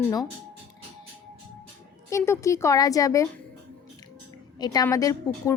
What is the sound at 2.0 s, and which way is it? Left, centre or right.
Speech, centre.